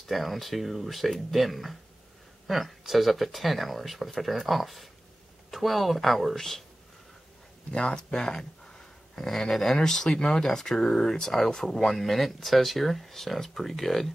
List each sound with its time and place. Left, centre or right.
0.1 s speech: centre
7.7 s speech: left